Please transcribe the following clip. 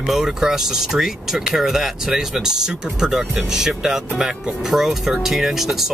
Mowed across the street, took care of that. Today's been super productive. Shipped out the MacBook Pro 13-inch that sold.